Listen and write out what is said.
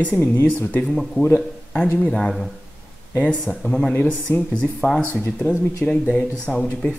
Esse ministro teve uma cura admirável. Essa é uma maneira simples e fácil de transmitir a ideia de saúde perfeita.